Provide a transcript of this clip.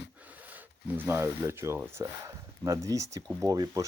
Не знаю, для чого це. На 200 кубові.